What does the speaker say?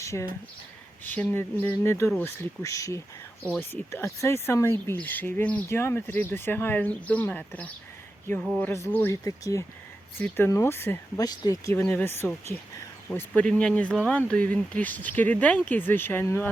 Ще не дорослі кущі. Ось. А цей найбільший, він в діаметрі досягає до метра. Його розлогі такі цвітоноси, бачите, які вони високі. Ось, в порівнянні з лавандою він трішечки ріденький, звичайно.